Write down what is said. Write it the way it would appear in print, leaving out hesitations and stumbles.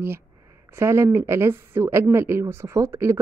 فعلا من ألذ وأجمل الوصفات اللي.